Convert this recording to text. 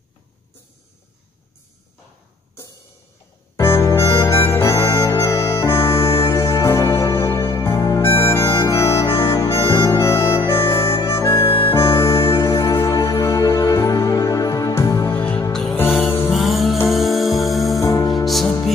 Gelap malam sepi.